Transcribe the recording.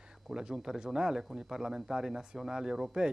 con la Giunta regionale, con i parlamentari nazionali e europei.